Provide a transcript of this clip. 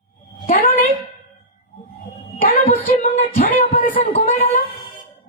কেন নেই? কেন পশ্চিমবঙ্গের ছানি অপারেশন কমে গেল?